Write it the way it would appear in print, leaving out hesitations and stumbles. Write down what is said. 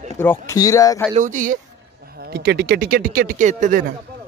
ରଖିକିରା ଖାଇଲେ ହଉଛି ଇଏ। ଟିକେ ଟିକେ ଟିକେ ଟିକେ ଟିକେ, ଏତେ ଦେ ନା।